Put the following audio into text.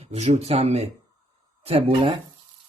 Wrzucamy cebulę.